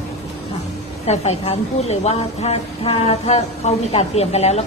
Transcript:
ค่ะแต่ฝ่ายค้านพูดเลยว่าถ้าเขามีการเตรียมกันแล้วแล้ว